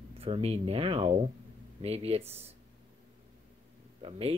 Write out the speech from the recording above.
For me now, maybe it's a major.